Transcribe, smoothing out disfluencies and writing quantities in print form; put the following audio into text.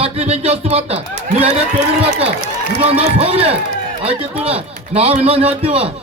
Factory ಬೆಂಕಿ ಹಸ್ತು. ಮತ್ತ ನೀವೆಲ್ಲ ತಿಳಿದಿರ್ಬೇಕ. ಇನ್ನೊಂದ್ ವರ್ಷ ಹೋಗ್ಲಿ ಆಯ್ಕಿತ್ತು. ನಾವ್ ಇನ್ನೊಂದ್ ಹೇಳ್ತೀವ.